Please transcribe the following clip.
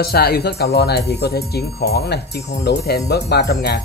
Xa yêu thích cặp loa này thì có thể chuyển khoản này, chuyển khoản đủ thì em bớt 300 ngàn.